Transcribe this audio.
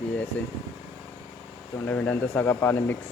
असे तोंडा बिंडांचं सगळं पाणी मिक्स.